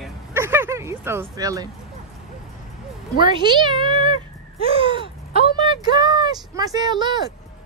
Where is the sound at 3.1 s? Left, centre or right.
Centre.